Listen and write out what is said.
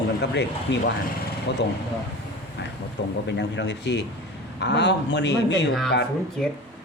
กันกับเลขนี่บ่หันบ่ตรง บ่ตรงก็เป็นหยังพี่น้อง FC อ้าวมื้อนี้มีโอกาส 507